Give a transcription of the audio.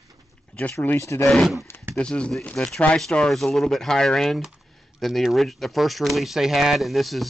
Just released today. This is the TriStar is a little bit higher end than the first release they had, and this is